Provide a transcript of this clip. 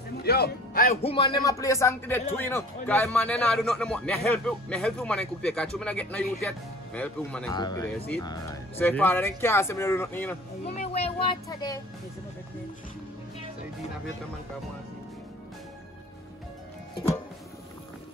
Yo, I woman dem a play song today too, yuh know. 'Cause man dem nah do nothing no more. Mi help yuh, mi help yuh woman dem cook today. 'Cause true mi nuh get no youth yet. Mi help yuh woman dem cook today, yuh see it? Alright. So if all a dem can't seh mi nuh do nothing, yuh know. Mommy, where water deh? So you have your man come on.